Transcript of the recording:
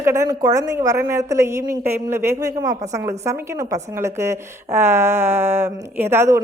கடன்னு குழந்தைங்க வர நேரத்தில் ஈவினிங் டைமில் வேக வேகமாக பசங்களுக்கு சமைக்கணும், பசங்களுக்கு ஏதாவது ஒன்று.